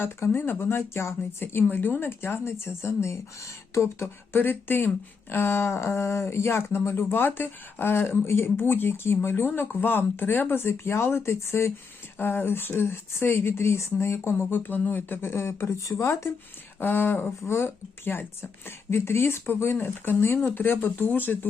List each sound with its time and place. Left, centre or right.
0.0 s speech: left
16.8 s speech: left